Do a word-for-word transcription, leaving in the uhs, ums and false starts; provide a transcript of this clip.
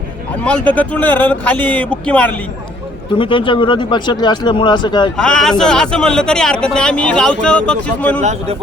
आणि मला तर गचून धरलं, खाली बुक्की मारली. तुम्ही त्यांच्या विरोधी पक्षातले असल्यामुळे असं काय? हा, असं असं म्हणलं तरी हरकत नाही. आम्ही गावचं बक्षीस म्हणून.